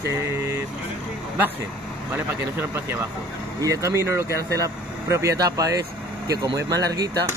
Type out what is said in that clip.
Se baje, ¿vale? Para que no se rompa hacia abajo. Y de camino lo que hace la propia tapa es que, como es más larguita,